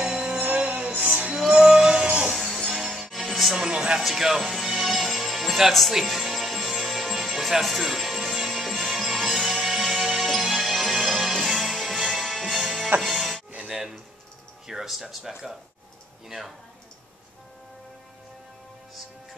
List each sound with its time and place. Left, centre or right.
0.0 s music: centre
1.3 s music: centre
2.5 s music: centre
3.6 s music: centre
4.0 s music: centre
14.7 s speech: centre